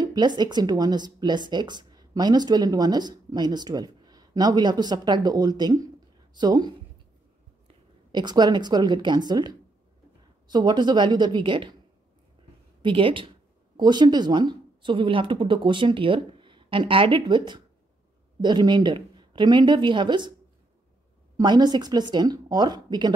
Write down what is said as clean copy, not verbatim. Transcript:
Plus x into 1 is plus x, minus 12 into 1 is minus 12. Now we'll have to subtract the whole thing. So x square and x square will get cancelled. So what is the value that we get? We get quotient is 1. So we will have to put the quotient here and add it with the remainder. Remainder we have is minus x plus 10, or we can